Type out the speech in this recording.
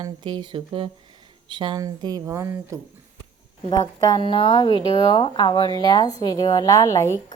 शांती सुख शांती भवंतु. भक्तांनो, व्हिडिओ आवडल्यास व्हिडिओला लाईक.